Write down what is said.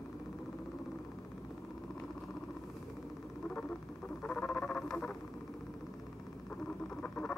(no speech)